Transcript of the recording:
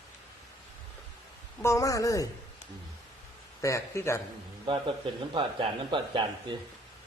บ่มาเลย แปลกคือกัน ว่าจะเป็นน้ำพระอาจารย์ น้ำพระอาจารย์ติ